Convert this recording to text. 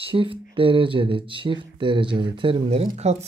Çift dereceli terimlerin kat.